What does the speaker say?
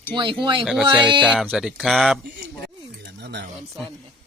ห่วยห่วย แล้วก็แชร์ติดตามสวัสดีครับ นี่แหละหนาว ซ้อน